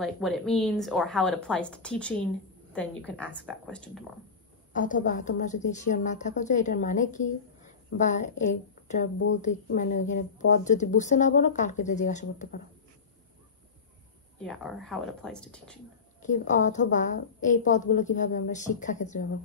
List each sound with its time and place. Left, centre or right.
0.0 s a woman's voice: centre
4.7 s a woman's voice: left
14.4 s a woman's voice: centre
16.2 s a woman's voice: centre